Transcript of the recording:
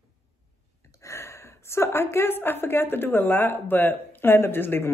So I guess I forgot to do a lot, but I ended up just leaving.